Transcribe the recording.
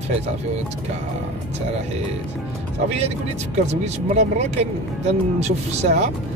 Fait صافي ونتكا تراحيت صافي. هذيك وليت فكرت، وليت مرة مرة كنشوف في الساعة.